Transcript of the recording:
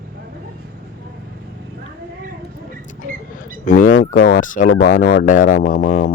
మీ యొక్క వర్షాలు బాగానే పడ్డాయరా మామ.